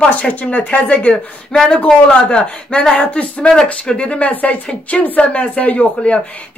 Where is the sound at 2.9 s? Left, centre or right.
Left.